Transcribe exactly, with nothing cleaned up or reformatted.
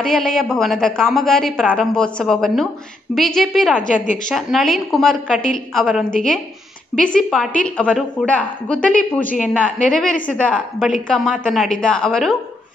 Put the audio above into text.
ಕಾರ್ಯಾಲಯ ಭವನದ ಕಾಮಗಾರಿ ಪ್ರಾರಂಭೋತ್ಸವವನ್ನು ಬಿಜೆಪಿ ರಾಜ್ಯಾಧ್ಯಕ್ಷ ನಳಿನ್ ಕುಮಾರ್ ಕಟೀಲ್ ಅವರೊಂದಿಗೆ ಬಿಸಿ ಪಾಟೀಲ್ ಅವರು ಕೂಡ ಗುದ್ದಲಿ ಪೂಜೆಯನ್ನು ನೆರವೇರಿಸಿದ ಬಳಿಕ ಮಾತನಾಡಿದ ಅವರು.